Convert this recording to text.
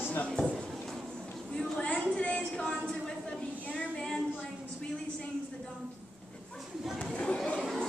We will end today's concert with a beginner band playing Sweetly Sings the Donkey.